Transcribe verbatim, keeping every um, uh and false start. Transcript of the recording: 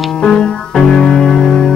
(no speech)